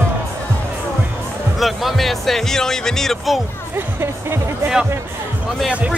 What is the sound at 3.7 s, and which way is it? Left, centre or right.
Speech, right.